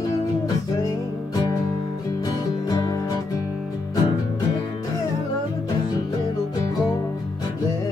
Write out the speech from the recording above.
The same. Every day I love her just a little bit more.